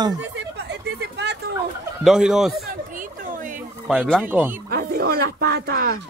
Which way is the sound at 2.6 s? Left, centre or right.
Right.